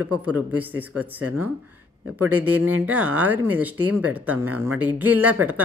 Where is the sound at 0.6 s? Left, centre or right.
Centre.